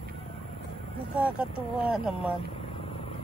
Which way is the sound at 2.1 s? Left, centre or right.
Centre.